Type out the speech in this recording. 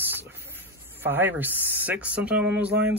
5 or 6, something along those lines.